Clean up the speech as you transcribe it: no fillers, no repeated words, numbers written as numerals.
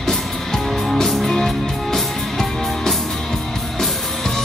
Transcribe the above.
(no speech)